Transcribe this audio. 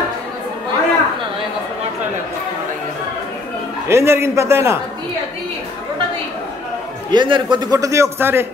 ఏం జరిగింది పెద్ద? ఏం జరిగింది? కొద్ది కొట్టది ఒకసారి.